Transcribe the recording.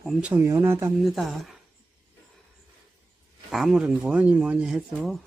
엄청 연하답니다. 나물은 뭐니 뭐니 해도.